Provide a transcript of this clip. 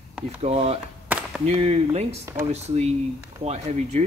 You've got new links, obviously quite heavy duty.